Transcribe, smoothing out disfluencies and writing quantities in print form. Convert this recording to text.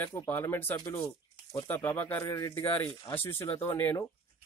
Parliament సభ్యులు కొత్త ప్రభాకర్ రెడ్డి గారి ఆశీస్సులతో నేను.